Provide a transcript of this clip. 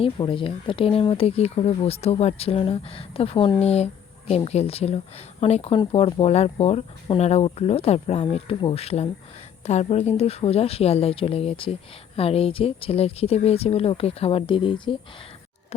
পড়ে যায়। তা ট্রেনের মধ্যে কী করে বসতেও পারছিল না, তা ফোন নিয়ে গেম খেলছিল। অনেকক্ষণ পর বলার পর ওনারা উঠলো, তারপর আমি একটু বসলাম। তারপরে কিন্তু সোজা শিয়ালদায় চলে গেছি। আর এই যে ছেলের খিদে পেয়েছে বলে ওকে খাবার দিয়ে দিয়েছি।